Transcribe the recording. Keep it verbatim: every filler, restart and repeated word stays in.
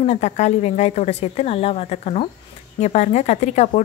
தக்காளி வெங்காயத்தோடு சேர்த்து நல்லா வதக்கணும். இங்கே பாருங்கள், கத்திரிக்காய் போட்டு.